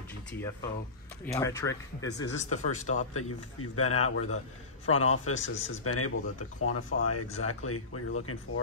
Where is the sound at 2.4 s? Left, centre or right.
Left.